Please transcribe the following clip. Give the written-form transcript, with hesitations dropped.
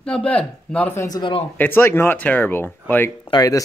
Not bad. Not offensive at all. It's like not terrible. Like, all right, this.